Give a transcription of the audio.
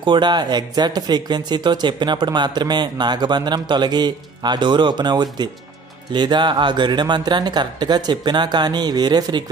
కూడా ఎగ్జాక్ట్ ఫ్రీక్వెన్సీతో చెప్పినప్పుడు మాత్రమే నాగబంధనం తొలగి ఆ డోర్ ఓపెన్ అవుద్ది. లేదా ఆ గరుడ మంత్రాన్ని కరెక్ట్గా చెప్పినా కానీ వేరే